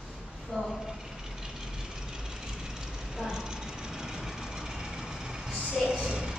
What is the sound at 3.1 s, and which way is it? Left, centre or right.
Vehicle, centre.